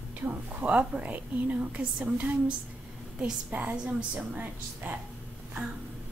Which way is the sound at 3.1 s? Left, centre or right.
Right.